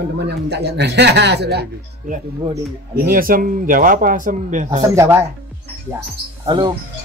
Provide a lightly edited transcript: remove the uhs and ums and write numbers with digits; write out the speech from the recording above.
Teman-teman yang minta ya sudah tumbuh di. Ini asam Jawa apa asam biasa? Asam Jawa ya. Ya. Halo.